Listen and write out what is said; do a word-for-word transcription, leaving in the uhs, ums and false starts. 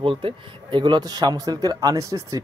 বলতে এগুলো হচ্ছে শামু সিল্কের আনস্টিচ থ্রি।